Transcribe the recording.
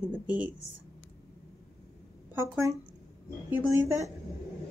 The bees. Popcorn? You believe that?